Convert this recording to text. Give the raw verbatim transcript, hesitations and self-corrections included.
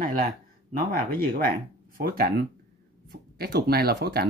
Này là nó vào cái gì các bạn? Phối cảnh. Cái cục này là phối cảnh.